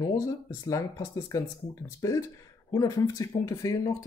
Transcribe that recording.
Bislang passt es ganz gut ins Bild. 150 Punkte fehlen noch.